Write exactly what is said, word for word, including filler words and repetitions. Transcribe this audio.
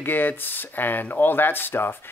Spigots and all that stuff.